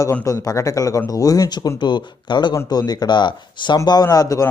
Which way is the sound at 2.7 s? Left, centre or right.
Left.